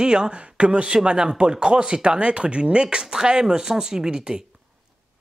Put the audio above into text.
Hein, que monsieur, madame Paul Cross est un être d'une extrême sensibilité.